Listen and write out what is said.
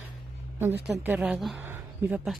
Donde está enterrado mi papá.